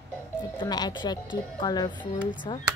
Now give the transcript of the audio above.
एकदमै attractive, colourful छ।